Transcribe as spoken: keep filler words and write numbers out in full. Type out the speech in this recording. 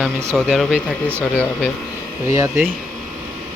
আমি সৌদি আরবেই থাকি, সৌদি আরবের রিয়াদেই।